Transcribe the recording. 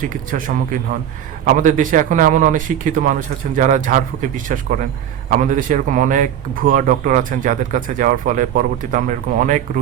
চিকিৎসার সম্মুখীন হন। আমাদের দেশে এখনো এমন অনেক শিক্ষিত মানুষ আছেন যারা ঝাড়ফুঁকে বিশ্বাস করেন। আমাদের দেশে এরকম অনেক ভুয়া ডক্টর আছেন যাদের কাছে যাওয়ার ফলে পরবর্তীতে আমরা এরকম অনেক।